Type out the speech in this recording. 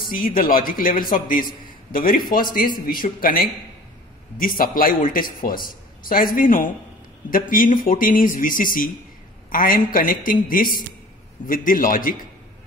See the logic levels of this. The very first is we should connect the supply voltage first. So as we know, the pin 14 is VCC. I am connecting this with the logic.